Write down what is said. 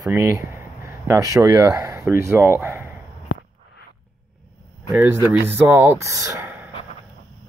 For me. Now I'll show you the result. There's the results.